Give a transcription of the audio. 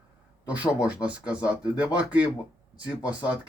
То що можна сказати? Нема ким ці посадки.